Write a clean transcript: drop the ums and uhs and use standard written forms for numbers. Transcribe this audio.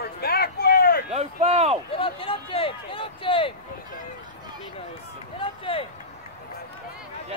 Backward! No foul! Get up, James! Get up, James! He knows. Get up, James!